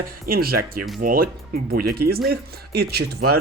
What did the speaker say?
Injective Wallet, будь-який із них. І четверте.